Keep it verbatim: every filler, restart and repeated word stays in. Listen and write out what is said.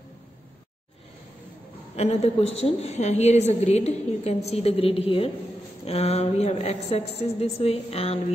Another question, uh, here is a grid. You can see the grid here. Uh, we have x-axis this way and we